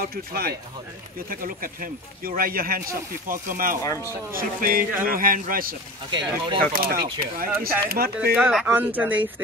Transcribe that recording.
To try. You take a look at him. You raise your hands up before come out. Arms. Should be two hands raised up. Okay, you hold it for a picture. Right? Okay, I'm going to go underneath.